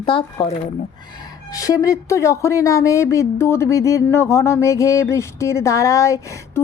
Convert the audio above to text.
সন্তাপহরণ। সে মৃত্যু যখনই নামে বিদ্যুৎ বিদীর্ণ ঘন মেঘে বৃষ্টির ধারায়।